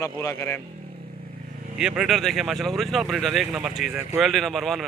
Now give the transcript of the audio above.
पूरा करें। ये ब्रीडर देखें माशाल्लाह, ओरिजिनल ब्रीडर एक नंबर चीज़ है, क्वालिटी नंबर 1।